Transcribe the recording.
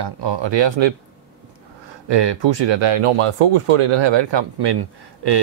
Og det er sådan lidt pudsigt, at der er enormt meget fokus på det i den her valgkamp, men